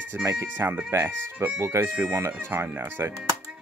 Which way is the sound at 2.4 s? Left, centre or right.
Right.